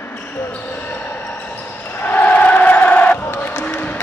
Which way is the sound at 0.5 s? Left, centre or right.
Left.